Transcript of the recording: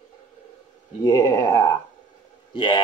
Yeah. Yeah.